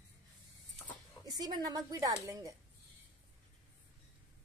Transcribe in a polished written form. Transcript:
इसी में नमक भी डाल लेंगे।